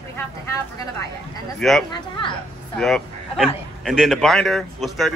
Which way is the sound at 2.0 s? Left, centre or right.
Centre.